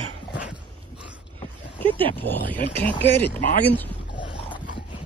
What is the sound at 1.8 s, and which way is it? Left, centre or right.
Speech, centre.